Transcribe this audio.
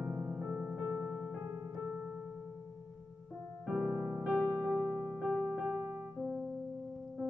(no speech)